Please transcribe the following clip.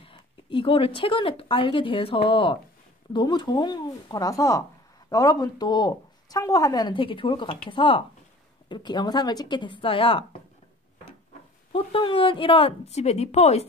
이거를 최근에 또 알게 돼서 너무 좋은 거라서 여러분 또 참고하면 되게 좋을 것 같아서 이렇게 영상을 찍게 됐어요. 보통은 이런 집에 니퍼.